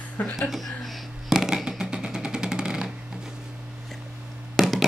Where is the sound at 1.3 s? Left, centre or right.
Centre.